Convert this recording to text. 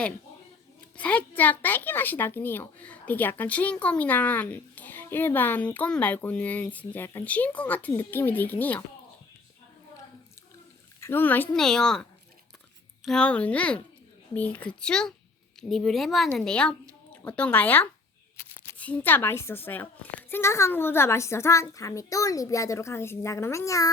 살짝 딸기 맛이 나긴 해요. 되게 약간 추잉껌이나 일반 껌 말고는 진짜 약간 추잉껌 같은 느낌이 들긴 해요. 너무 맛있네요. 그럼 오늘 밀크츄 리뷰를 해보았는데요. 어떤가요? 진짜 맛있었어요. 생각한 것보다 맛있어서 다음에 또 리뷰하도록 하겠습니다. 그럼 안녕.